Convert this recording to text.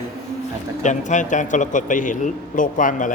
หัตถกรรม อย่างท่านอาจารย์กรกฎไปเห็นโลกกว้างมา